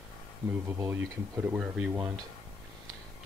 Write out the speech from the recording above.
Movable, you can put it wherever you want.